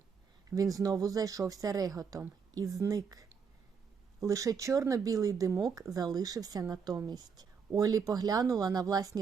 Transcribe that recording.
Він знову зайшовся реготом і зник. Лише чорно-білий димок залишився натомість. Олі поглянула на власні.